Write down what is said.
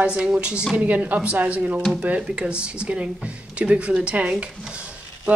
Which he's going to get an upsizing in a little bit because he's getting too big for the tank.